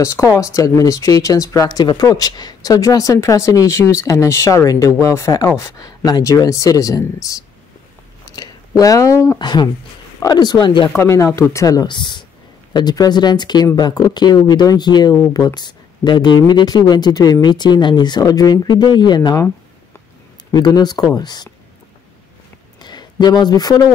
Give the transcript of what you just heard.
Underscores the administration's proactive approach to addressing pressing issues and ensuring the welfare of Nigerian citizens. Well, all this one they are coming out to tell us that the president came back. Okay, we don't hear, but that they immediately went into a meeting and is ordering, we dey here now. We're gonna scores. There must be follow.